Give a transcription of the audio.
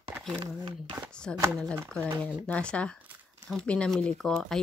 Ayun. So, binalag ko lang yan. Nasa, ang pinamili ko ay